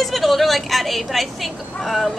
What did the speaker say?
He's a bit older, like at 8, but I think